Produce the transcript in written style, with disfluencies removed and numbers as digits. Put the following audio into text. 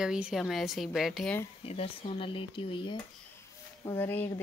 अभी से हम ऐसे ही बैठे हैं। इधर सोना लेटी हुई है, उधर एक।